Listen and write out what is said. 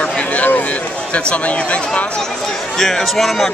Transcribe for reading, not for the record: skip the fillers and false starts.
I mean, is that something you think is possible? Yeah, it's one of my